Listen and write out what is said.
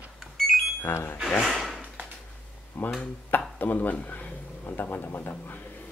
Nah ya, mantap teman-teman, mantap, mantap, mantap.